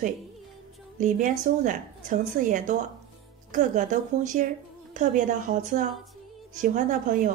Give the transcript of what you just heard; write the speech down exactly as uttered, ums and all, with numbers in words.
脆，里面松软，层次也多，个个都空心儿，特别的好吃哦。喜欢的朋友。